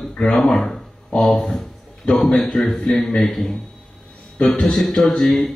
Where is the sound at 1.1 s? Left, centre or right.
Centre.